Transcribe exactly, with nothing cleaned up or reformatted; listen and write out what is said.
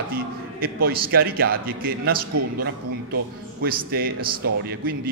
E poi scaricati e che nascondono appunto queste storie. Quindi